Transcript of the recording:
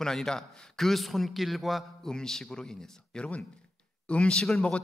뿐 아니라 그 손길과 음식으로 인해서, 여러분, 음식을 먹었.